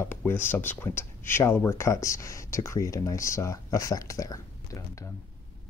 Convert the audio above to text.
With subsequent shallower cuts to create a nice effect there. Dun, dun.